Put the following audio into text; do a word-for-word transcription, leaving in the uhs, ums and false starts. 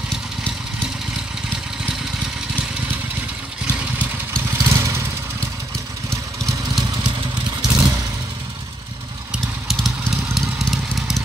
(no speech)